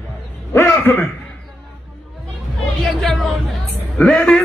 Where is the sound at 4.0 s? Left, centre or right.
Centre.